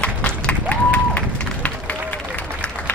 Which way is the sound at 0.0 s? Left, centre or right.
Left.